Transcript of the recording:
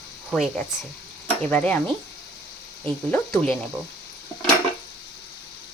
হয়ে গেছে। এবারে আমি এইগুলো তুলে নেব।